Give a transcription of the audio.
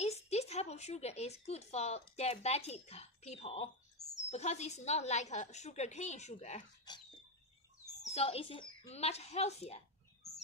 This type of sugar is good for diabetic people because it's not like a sugar cane sugar. So it's much healthier.